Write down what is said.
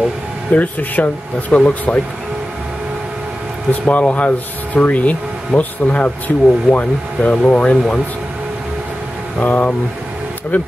There's the shunt. That's what it looks like. This model has three. Most of them have two or one, the lower end ones. I've been